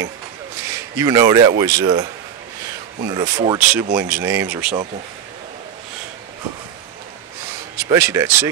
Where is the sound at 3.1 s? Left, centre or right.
Centre.